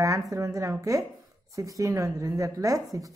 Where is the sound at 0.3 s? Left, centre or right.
Right.